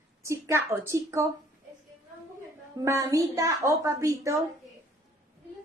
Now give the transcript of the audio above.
Chica o chico, mamita o papito.